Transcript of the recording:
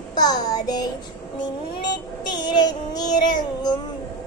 പാതയിൽ നിന്നെ തിരഞ്ഞിറങ്ങും.